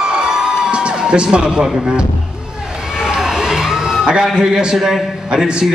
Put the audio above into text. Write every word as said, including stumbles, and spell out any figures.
This motherfucker, man. I got in here yesterday. I didn't see